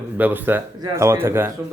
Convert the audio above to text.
ব্যবস্থা, খাওয়া থাকা।